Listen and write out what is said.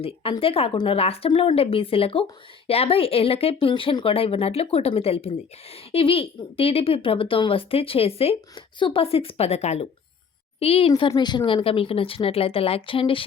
అంతేకాకుండా రాష్ట్రంలో ఉండే బీసీలకు 50 ఏళ్లకే పింఛన్ కూడా ఇవ్వనట్లు కూటమి తెలిపింది. ఇవి టీడీపీ ప్రభుత్వం వస్తే చేసే సూపర్ 6 పథకాలు. ఈ ఇన్ఫర్మేషన్ కనుక మీకు నచ్చినట్లయితే లైక్ చేయండి.